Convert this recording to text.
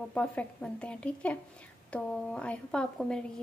Perfect बनते हैं, ठीक है। तो I hope आपको मेरी।